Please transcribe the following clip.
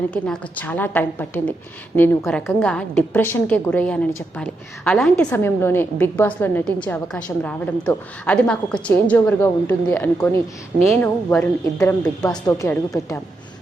నాకు చాలా టైం పట్టింది. నేను ఒక రకంగా డిప్రెషన్కే గురయ్యానని చెప్పాలి. అలాంటి సమయంలోనే బిగ్ బాస్లో నటించే అవకాశం రావడంతో అది మాకు ఒక చేంజ్ ఓవర్గా ఉంటుంది అనుకొని నేను, వరుణ్ ఇద్దరం బిగ్ బాస్లోకి అడుగుపెట్టాం.